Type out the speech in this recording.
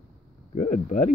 Good, buddy.